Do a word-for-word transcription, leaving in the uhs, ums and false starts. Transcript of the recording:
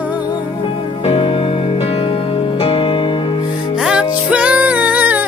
I try.